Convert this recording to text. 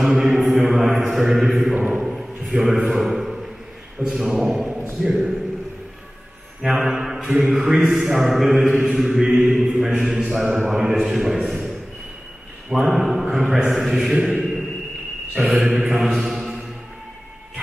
Some of you will feel like it's very difficult to feel their foot. That's normal, it's new. Now, to increase our ability to read information inside the body, there's two ways. One, compress the tissue so that it becomes